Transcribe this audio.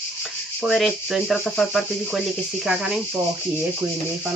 Poveretto, è entrato a far parte di quelli che si cagano in pochi e quindi fanno.